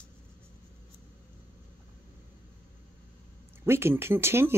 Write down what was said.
We can continue.